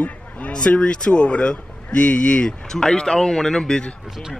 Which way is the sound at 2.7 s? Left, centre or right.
Centre.